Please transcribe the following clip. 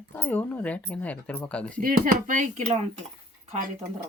ಇವನು ರೇಟ್ಗಿನ ಇರ್ತಿರ್ಬೇಕಾಗಸಿ. 150 ರೂಪಾಯಿ ಕಿಲೋ ಅಂತ ಖಾಲಿ ತಂದ್ರ.